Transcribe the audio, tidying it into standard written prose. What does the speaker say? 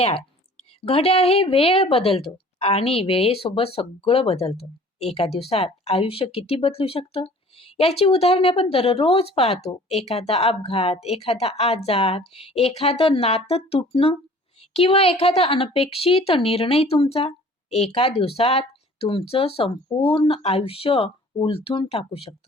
घड्याळ हे वेळ बदलतो आणि वेळेसोबत सगळं बदलतं. एका दिवसात आयुष्य किती बदलू शकतं याची उदाहरणे आपण दररोज पाहतो. एखादा अपघात, एखादा आजार, एखादं नातं तुटणं किंवा एखादा अनपेक्षित निर्णय तुमचा एका दिवसात तुमचं संपूर्ण आयुष्य उलथून टाकू शकतो.